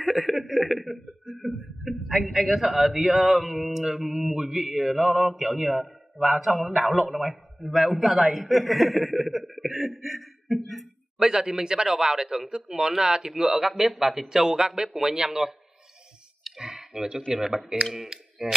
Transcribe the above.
Anh có sợ tí mùi vị nó kiểu như là vào trong nó đảo lộn không anh? Về ung dạ dày. Bây giờ thì mình sẽ bắt đầu vào để thưởng thức món thịt ngựa gác bếp và thịt trâu gác bếp cùng anh em thôi. Nhưng mà trước tiên phải bật cái này.